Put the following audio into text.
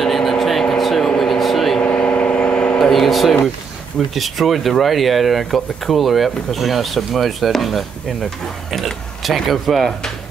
In the tank and see what we can see. So you can see we've destroyed the radiator and got the cooler out because we're going to submerge that in the tank of